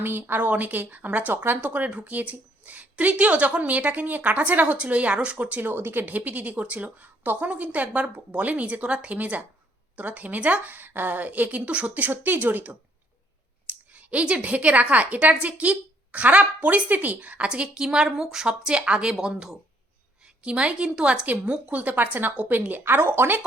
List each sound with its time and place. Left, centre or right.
0.0 s speech: right